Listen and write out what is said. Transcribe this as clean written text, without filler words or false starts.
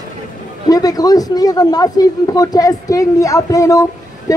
Wir begrüßen Ihren massiven Protest gegen die Ablehnung des